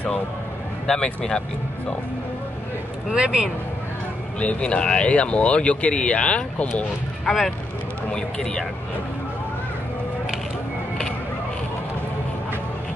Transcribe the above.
So that makes me happy. So Living. Living, ay, amor, yo quería como A ver. Como yo quería.